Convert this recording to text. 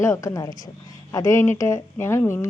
വെള്ളമൊക്കെ നിറച്ചു. അത് കഴിഞ്ഞിട്ട് ഞങ്ങൾ മീൻ.